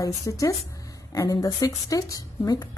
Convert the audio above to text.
5 stitches, and in the 6th stitch make